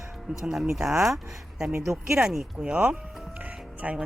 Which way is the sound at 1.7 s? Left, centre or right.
Right.